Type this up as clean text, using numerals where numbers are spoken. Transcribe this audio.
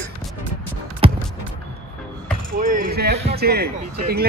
पीछे है, पीछे। इंग्लैंड।